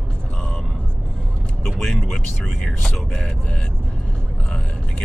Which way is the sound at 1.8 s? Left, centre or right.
Centre.